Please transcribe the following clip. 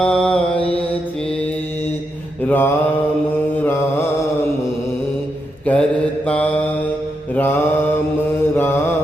છે. રામ રામ કરતા રામ રામ.